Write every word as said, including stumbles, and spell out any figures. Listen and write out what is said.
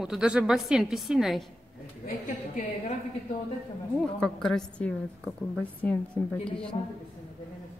Тут даже бассейн, piscina. Ух, как красиво, какой бассейн симпатичный.